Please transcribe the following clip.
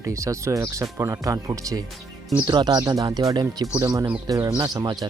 661.58 ફૂટ છે. મિત્રો, હતા આજના દાંતીવાડા ડેમ, ચીપુ ડેમ અને મુક્તેશ્વર ડેમના સમાચાર.